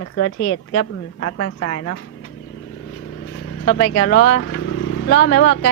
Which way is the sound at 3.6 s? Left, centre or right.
Left.